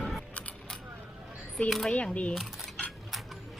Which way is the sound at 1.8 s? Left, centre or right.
Centre.